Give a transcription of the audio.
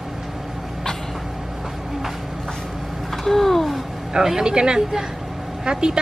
Oh, halika na. Hati.